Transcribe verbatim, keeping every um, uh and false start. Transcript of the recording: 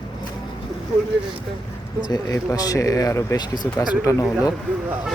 যে এই পাশে আরো বেশ কিছু গাছ উঠানো হলো।